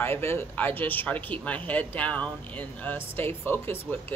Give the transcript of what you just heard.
I just try to keep my head down and stay focused with